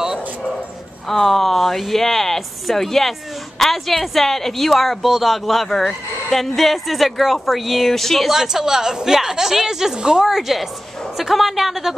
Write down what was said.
Oh, yes. So, yes, as Jana said, if you are a bulldog lover, then this is a girl for you. She is just to love. Yeah, she is just gorgeous. So come on down to the